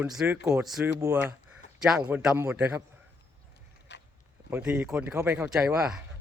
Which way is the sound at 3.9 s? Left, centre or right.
Left.